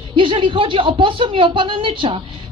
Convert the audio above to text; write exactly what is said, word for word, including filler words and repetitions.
Jeżeli chodzi o posłów i o pana Nycza.